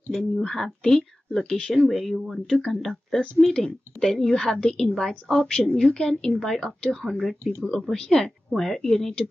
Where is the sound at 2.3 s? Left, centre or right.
Centre.